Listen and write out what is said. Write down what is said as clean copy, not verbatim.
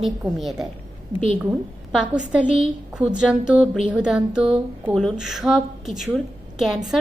অনেক কমিয়ে দেয়। বেগুন পাকস্থলী, ক্ষুদ্রান্ত, বৃহদান্ত, কোলন সব কিছুর ক্যান্সার।